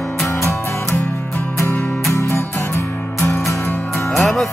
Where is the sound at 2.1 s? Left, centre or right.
Left.